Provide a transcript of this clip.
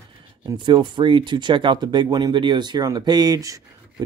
And feel free to check out the big winning videos here on the page. We